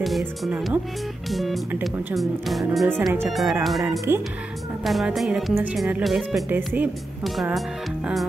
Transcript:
వేసుకున్నాను, అంటే కొంచెం నూడిల్స్ అనేవి చక్కగా రావడానికి. తర్వాత ఈ రకంగా స్ట్రైనర్లో వేసి పెట్టేసి ఒక